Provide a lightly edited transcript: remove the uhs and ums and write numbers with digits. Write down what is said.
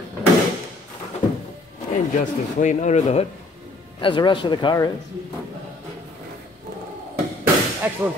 And just as clean under the hood as the rest of the car is. Excellent.